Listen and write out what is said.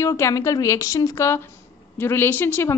और chemical reactions का जो रिलेशनशिप हम।